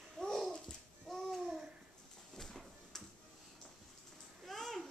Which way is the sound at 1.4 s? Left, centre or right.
Centre.